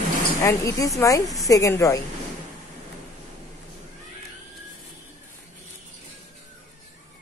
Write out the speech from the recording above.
And it is my second drawing.